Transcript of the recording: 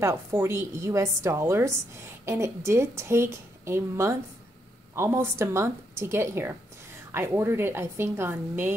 About 40 US dollars, and it did take a month, almost a month to get here. I ordered it, I think, on May.